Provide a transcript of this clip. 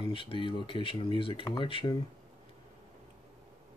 The location of music collection.